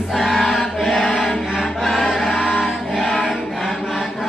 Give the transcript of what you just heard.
Sabbaṃ aparādhaṃ khamatha